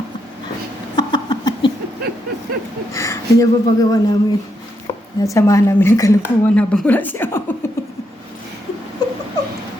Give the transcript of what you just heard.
Kanya pa pagawa namin. Nasamahan namin ng kalokohan habang wala si Amo.